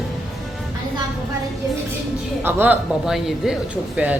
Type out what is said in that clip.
Anne sen kokoreç yemedin ki. Ama baban yedi, o çok beğendi.